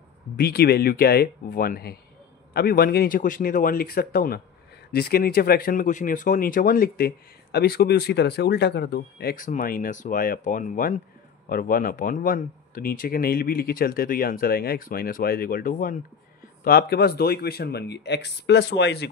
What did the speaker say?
b की value क्या है, 1 है। अभी 1 के नीचे कुछ नहीं तो 1 लिख सकता हूँ ना, जिसके नीचे फ्रैक्शन में कुछ नहीं उसको नीचे 1 लिखते। अब इसको भी उसी तरह से उल्टा कर दो, x minus y upon 1 और 1 अपॉन 1, तो नीचे के नहीं भी लिखे चलते तो ये आंसर आएगा x minus y is equal to 1। तो आपके पास दो इक्वेशन बन गई, x plus y is